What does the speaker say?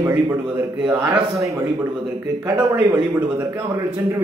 வழிபடுவதற்கு, அரசனை வழிபடுவதற்கு, கடவுளை வழிபடுவதற்கு அவர்கள் சென்று.